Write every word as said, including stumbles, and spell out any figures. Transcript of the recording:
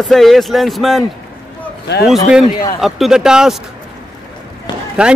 Ace lensman who's been up to the task. Thank.